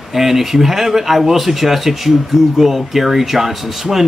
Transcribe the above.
And if you haven't, I will suggest that you Google Gary Johnson swindle.